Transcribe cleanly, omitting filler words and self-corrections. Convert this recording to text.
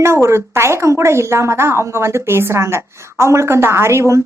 ஒரு தயக்கம் கூட இல்லாம தான் அவங்க வந்து பேசுறாங்க. அவங்களுக்கு அந்த அறிவும்.